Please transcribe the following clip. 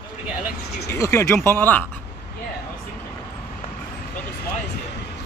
Don't want to get electrocuted. You're looking to jump onto that? Yeah, I was thinking. Got there's wires here.